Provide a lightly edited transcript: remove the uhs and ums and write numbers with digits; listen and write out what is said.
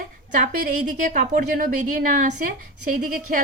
চাপের এই দিকে কাপড় যেন বেরিয়ে না আসে সেই দিকে খেয়াল।